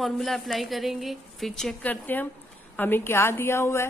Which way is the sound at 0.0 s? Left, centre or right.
Centre.